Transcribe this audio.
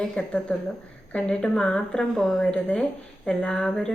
എത്തത്തുള്ളൂ. കണ്ടിട്ട് മാത്രം പോവരുതേ എല്ലാവരും.